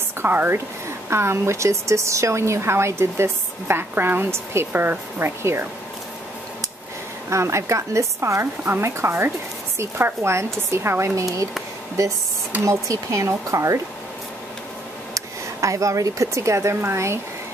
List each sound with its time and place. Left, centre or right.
0.2 s speech: right
7.2 s speech: right
11.1 s speech: right
12.6 s speech: right
15.1 s speech: right